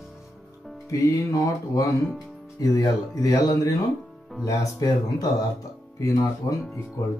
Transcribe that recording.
P01 ಇದು L, ಇದು L ಅಂದ್ರೇನು? ಲ್ಯಾಸ್ಪೇರ್ ಅಂತ ಅರ್ಥ. P01 equal.